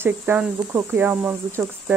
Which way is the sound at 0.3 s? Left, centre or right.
Right.